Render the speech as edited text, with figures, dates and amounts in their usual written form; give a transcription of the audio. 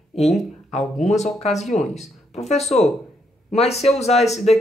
em algumas ocasiões. Professor, mas se eu usar esse